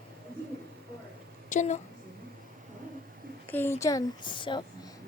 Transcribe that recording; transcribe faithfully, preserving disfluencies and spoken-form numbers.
Dyan, oh. Okay, dyan. So,